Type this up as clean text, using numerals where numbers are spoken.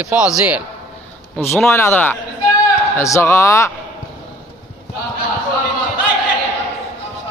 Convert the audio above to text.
Fazil uzun oynadı. Zağa.